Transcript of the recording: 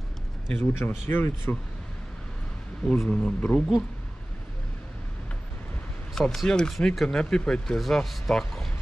Izvučemo sijalicu, uzmemo drugu. Sad sijalicu nikad ne pipajte za staklo.